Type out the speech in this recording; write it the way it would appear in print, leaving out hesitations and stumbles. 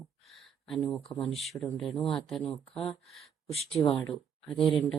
అను ఒక మనుష్యుడుండెను. అతను ఒక కుష్టివాడు. అదే రెండవ.